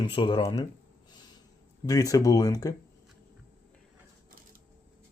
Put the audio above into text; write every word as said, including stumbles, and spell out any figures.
сімсот грамів. Дві цибулинки.